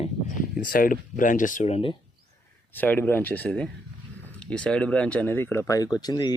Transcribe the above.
ఇది side branches చూడండి, side branches ఇది. ఈ సైడ్ బ్రాంచ్ అనేది ఇక్కడ పైకి వచ్చింది.